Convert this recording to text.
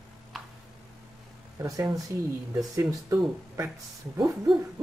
Resensi The Sims 2 Pets. Woof woof.